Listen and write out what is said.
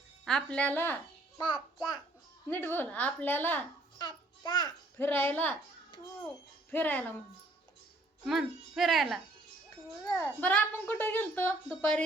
आपल्याला नीट बोल, आपल्याला फिरायला, फिरायला म्हण, म्हण फिरायला. बरं, आपण कुठं गेलतो दुपारी?